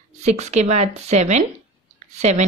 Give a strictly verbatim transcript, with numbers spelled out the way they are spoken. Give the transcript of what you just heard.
Six के बाद seven, seven.